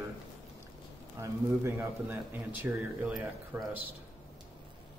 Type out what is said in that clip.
I'm moving up in that anterior iliac crest.